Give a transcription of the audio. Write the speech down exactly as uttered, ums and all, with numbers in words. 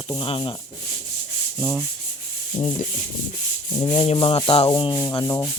Tunganga, no? Hindi, ganyan yung mga taong ano.